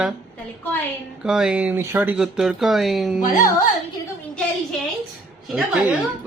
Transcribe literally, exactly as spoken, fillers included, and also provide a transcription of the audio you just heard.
তাহলে coin. Coin, সঠিক উত্তর কয়েন। বলো, আমি কিরকম ইন্টেলিজেন্ট সেটা বলো।